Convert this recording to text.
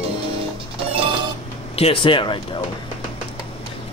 Can't say it right though.